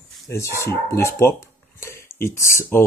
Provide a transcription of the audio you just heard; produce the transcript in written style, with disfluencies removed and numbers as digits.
As you see, BlissPop. It's